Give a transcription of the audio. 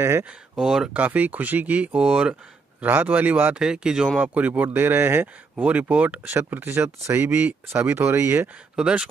हैं और काफ़ी खुशी की और राहत वाली बात है कि जो हम आपको रिपोर्ट दे रहे हैं वो रिपोर्ट 100% सही भी साबित हो रही है। तो दर्शकों।